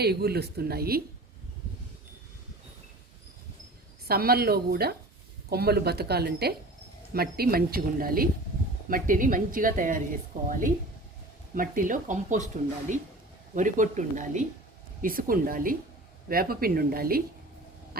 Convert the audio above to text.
ఇగుర్లు వస్తున్నాయి. సమ్మర్లో కూడా కొమ్మలు బతకాలంటే మట్టి మంచిగా ఉండాలి. మట్టిని మంచిగా తయారు చేసుకోవాలి. మట్టిలో కంపోస్ట్ ఉండాలి, వరిపొట్టు ఉండాలి, ఇసుక ఉండాలి, వేపపిండి ఉండాలి.